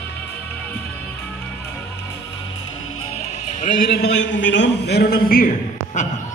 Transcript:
Ready na ba kayong uminom? Meron ng beer.